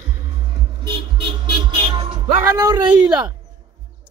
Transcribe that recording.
Ba gana go reila.